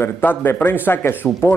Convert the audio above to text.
Libertad de prensa que supone.